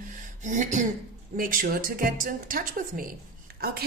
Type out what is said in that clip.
Make sure to get in touch with me. Okay.